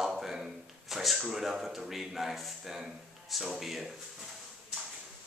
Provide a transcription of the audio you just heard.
And if I screw it up with the reed knife, then so be it.